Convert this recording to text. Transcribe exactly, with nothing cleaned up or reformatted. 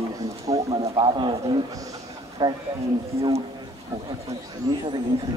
There's an assortment of other events, track and field for athletes to enter. The entry.